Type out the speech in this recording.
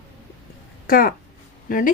ಕ. ನೋಡಿ.